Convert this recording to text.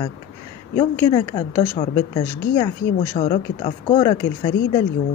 يمكنك أن تشعر بالتشجيع في مشاركة أفكارك الفريدة اليوم.